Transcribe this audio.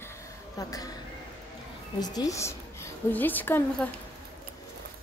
Так, вот здесь камера.